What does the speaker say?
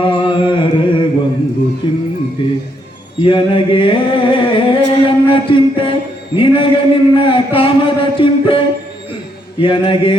ಯಾರಿಗೊಂದು ಚಿಂತೆ, ಎನಗೆ ಎನ್ನ ಚಿಂತೆ, ನಿನಗೆ ನಿನ್ನ ಕಾಮದ ಚಿಂತೆ, ಎನಗೆ.